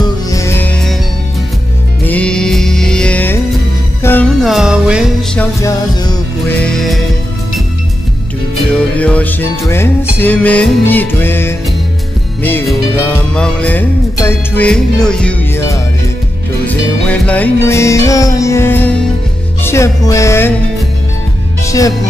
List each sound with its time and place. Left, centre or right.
0.0 s music: centre
2.0 s music: centre
8.7 s music: centre
21.6 s speech: centre